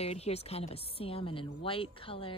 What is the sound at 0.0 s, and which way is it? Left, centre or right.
Speech, left.